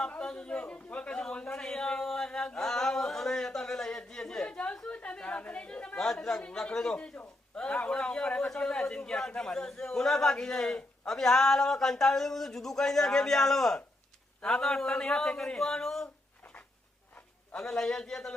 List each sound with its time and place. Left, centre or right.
0.1 s a man's voice: centre
4.4 s a man's voice: left
6.6 s speech: centre
6.9 s a man's voice: left
16.4 s a sound: left
17.6 s speech: centre